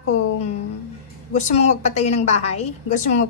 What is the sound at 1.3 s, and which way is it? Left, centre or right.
A woman's voice, centre.